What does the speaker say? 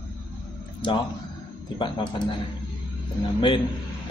Đó, thì bạn vào phần này, phần là main.